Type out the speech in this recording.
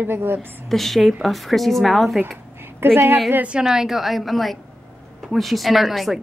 Big lips. The shape of Chrissy's mouth, like, because I have this, you know, I go, I'm like, when she smirks, like.